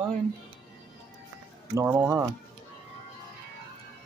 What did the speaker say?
Fine. Normal, huh?